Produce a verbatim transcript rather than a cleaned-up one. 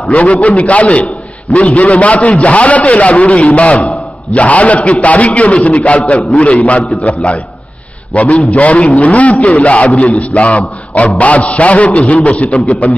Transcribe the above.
लोगों को निकाले, मिन जुलुमातिल जहालत इला नूरिल ईमान, जहालत की तारीकियों में से निकालकर नूर ईमान की तरफ लाए। व मिन जौरिल मुलूक इला अदलिल इस्लाम, और बादशाहों के जुल्म सितम के पंजे।